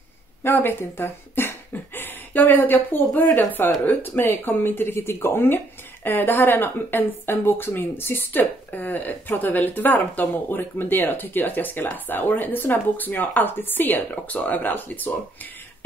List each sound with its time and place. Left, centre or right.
0.4 s speech: left